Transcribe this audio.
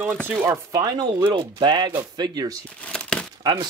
On to our final little bag of figures. I'm